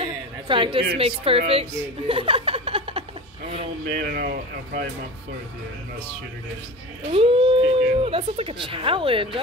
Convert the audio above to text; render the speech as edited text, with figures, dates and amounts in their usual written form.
Practice makes perfect. I'm an old man, and I'll probably mop the floor with you in most shooter games. Ooh, that sounds like a challenge.